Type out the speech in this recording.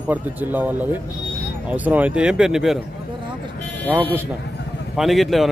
వనపర్తి జిల్లా వాళ్ళవి. అవసరం అయితే ఏం పేరు నీ పేరు? రామకృష్ణ. పని గిట్ల ఏమైనా?